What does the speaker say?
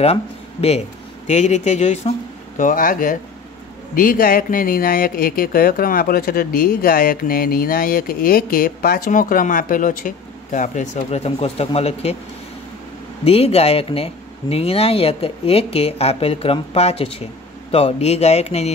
ક્રમ 2. તે જ રીતે જોઈશું તો આગળ ડી ગાયકને નિર્ણાયક એકે કયો ક્રમ આપેલો છે? તો ડી ગાયકને નિર્ણાયક એકે પાંચમો ક્રમ આપેલો છે. તો આપણે સૌપ્રથમ કોષ્ટકમાં લખીએ, ડી ગાયકને નિર્ણાયક એકે આપેલ ક્રમ 5 છે. તો ડી ગાયકને